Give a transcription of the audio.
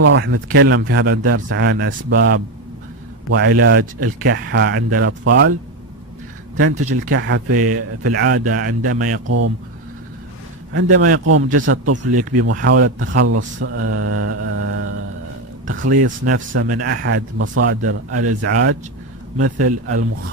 راح نتكلم في هذا الدرس عن أسباب وعلاج الكحة عند الأطفال. تنتج الكحة في العادة عندما يقوم جسد طفلك بمحاولة تخليص نفسه من أحد مصادر الإزعاج مثل.